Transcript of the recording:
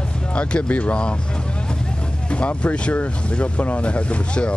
I could be wrong. I'm pretty sure they're going to put on a heck of a show.